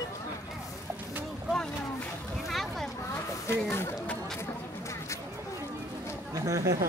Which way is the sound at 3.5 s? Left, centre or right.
Left.